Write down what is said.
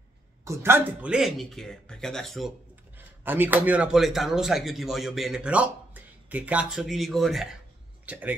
Con tante polemiche, perché adesso, amico mio napoletano, lo sai che io ti voglio bene, però che cazzo di rigore è? Cioè, raga,